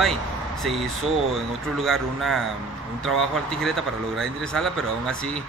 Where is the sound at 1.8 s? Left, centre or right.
Centre.